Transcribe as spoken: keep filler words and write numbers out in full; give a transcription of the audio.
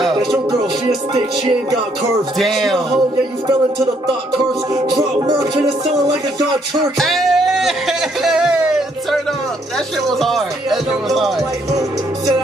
That's your girl, she a stick, she ain't got curves. Damn. She a hoe, yeah, you fell into the thought curse. Drop merch and it's selling like a god church. Hey, turn up. That shit was hard. That shit was hard.